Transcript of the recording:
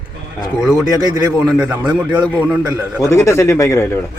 School കുട്ടിയൊക്കെ ഇതിലേ പോകുന്നുണ്ട്, നമ്മളും കുട്ടികൾ പോകുന്നുണ്ടല്ലോ. കൊതുകിന്റെ ശല്യം ഭയങ്കരമല്ലേ ഇവിടെ?